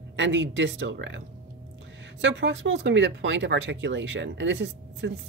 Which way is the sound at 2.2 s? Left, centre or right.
Right.